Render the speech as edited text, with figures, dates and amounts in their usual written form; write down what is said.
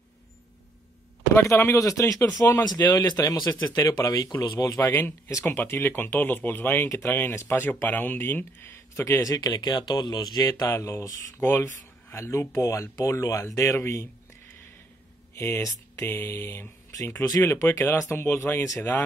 Hola, ¿qué tal amigos de Strange Performance? El día de hoy les traemos este estéreo para vehículos Volkswagen. Es compatible con todos los Volkswagen que traigan espacio para un DIN. Esto quiere decir que le queda a todos los Jetta, los Golf, al Lupo, al Polo, al Derby. Pues inclusive le puede quedar hasta un Volkswagen Sedán.